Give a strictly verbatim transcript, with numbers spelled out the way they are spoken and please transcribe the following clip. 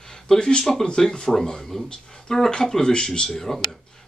But if you stop and think for a moment, there are a couple of issues here, aren't there?